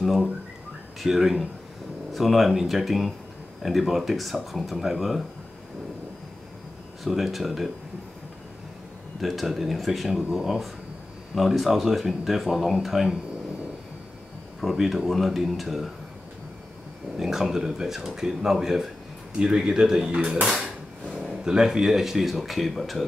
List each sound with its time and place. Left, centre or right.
1.0 s speech: centre
2.1 s speech: centre
7.1 s speech: centre
9.2 s speech: centre
14.7 s speech: centre
17.2 s speech: centre
20.1 s speech: right
21.3 s speech: centre